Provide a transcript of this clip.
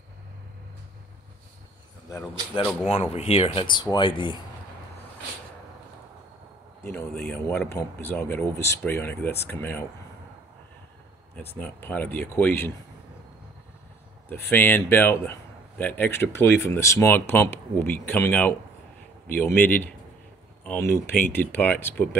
That'll go on over here. That's why the water pump has all got overspray on it, because that's coming out. That's not part of the equation. The fan belt, that extra pulley from the smog pump will be coming out, be omitted. All new painted parts put back.